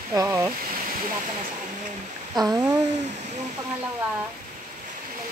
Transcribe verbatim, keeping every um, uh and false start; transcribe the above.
Oo. Binata na sa amin. Ah. Yung pangalawa, may